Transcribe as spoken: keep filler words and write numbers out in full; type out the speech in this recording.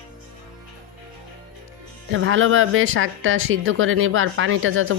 ভালোভাবে শাকটা সিদ্ধ করে নেব, আর পানিটা যত।